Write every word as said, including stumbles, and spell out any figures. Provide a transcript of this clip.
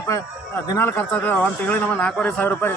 ರೂಪಾಯಿ ದಿನಾಲು ಖರ್ಚಾಗ್ತದೆ. ಒಂದು ತಿಂಗಳಿಗೆ ನಮಗೆ ನಾಲ್ಕೂವರೆ ಸಾವಿರ ರೂಪಾಯಿ.